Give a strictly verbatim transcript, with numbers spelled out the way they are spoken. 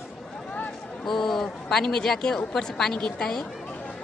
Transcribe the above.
वो पानी में जाके ऊपर से पानी गिरता है।